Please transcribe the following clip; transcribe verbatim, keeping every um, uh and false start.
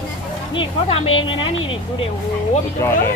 นี่เขาทำเองเลยนะนี่นี่ดูเดี๋ยวโอ้โหพี่ ยอดเลย